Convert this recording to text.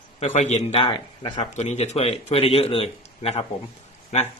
ค่อยๆเย็นได้นะครับ ตัวนี้จะช่วยได้เยอะเลยนะครับผมนะ